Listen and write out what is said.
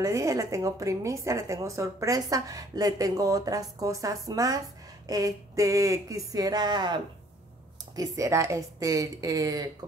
Le dije, le tengo primicia, le tengo sorpresa, le tengo otras cosas más. Quisiera.